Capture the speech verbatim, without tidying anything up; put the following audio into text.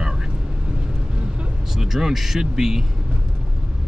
Hour. Mm-hmm. So the drone should be